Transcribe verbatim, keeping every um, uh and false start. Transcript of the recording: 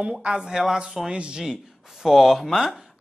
As relações de forma,